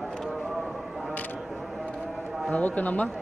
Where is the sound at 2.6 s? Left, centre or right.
Left.